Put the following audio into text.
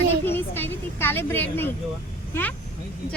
Finish કરી હતી કાલે બ્રેડ નહીં. હે.